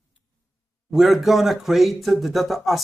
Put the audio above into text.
We're gonna create the data.